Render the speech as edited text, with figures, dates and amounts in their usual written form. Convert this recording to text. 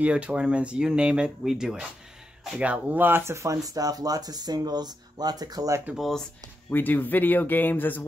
Tournaments, you name it, we do it. We got lots of fun stuff, lots of singles, lots of collectibles. We do video games as